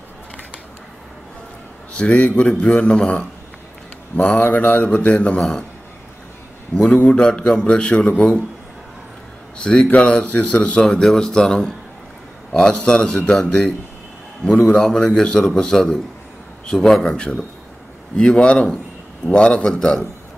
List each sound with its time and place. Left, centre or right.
2.0 s a man's voice: left
4.4 s mantra: left
4.9 s a man's voice: left
5.4 s a man's voice: centre
6.8 s a man's voice: left
7.2 s a man's voice: centre
9.6 s a man's voice: centre
10.8 s a man's voice: centre
14.4 s a man's voice: left
14.7 s a man's voice: centre
17.0 s a man's voice: centre